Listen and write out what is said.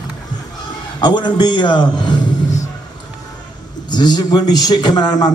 I wouldn't be, this wouldn't be shit coming out of my